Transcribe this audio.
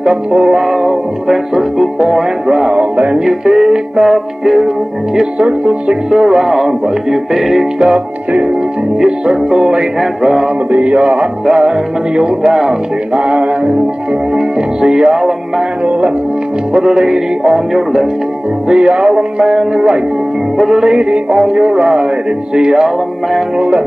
Couple out and circle four hands round, and you pick up two, you circle six around. Well, you pick up two, you circle eight hands round. It'll be a hot time in the old town tonight. It's the Allemande left, put a lady on your left. The Allemande right, put a lady on your right. It's the Allemande left.